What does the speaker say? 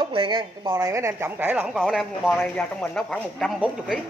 Liền nha. Cái bò này mấy anh em chậm trễ là không còn anh em. Bò này giờ trong mình nó khoảng 140 kg.